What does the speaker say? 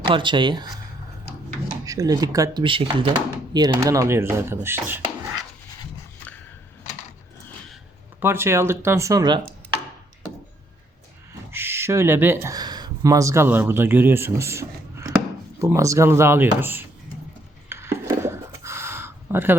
Parçayı şöyle dikkatli bir şekilde yerinden alıyoruz arkadaşlar. Bu parçayı aldıktan sonra şöyle bir mazgal var burada, görüyorsunuz. Bu mazgalı da alıyoruz. Arkadaşlar.